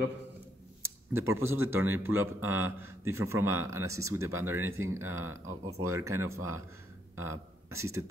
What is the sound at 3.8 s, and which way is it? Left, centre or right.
Speech, right.